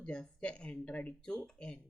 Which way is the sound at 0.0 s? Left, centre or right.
Centre.